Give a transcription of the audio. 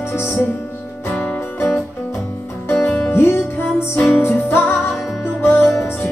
To say. You can't seem to find the words to